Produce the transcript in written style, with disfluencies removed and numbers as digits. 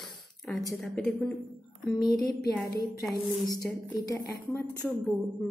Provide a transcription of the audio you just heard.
আচ্ছা, তারপরে দেখুন মেরে প্যারে প্রাইম মিনিস্টার, এটা একমাত্র।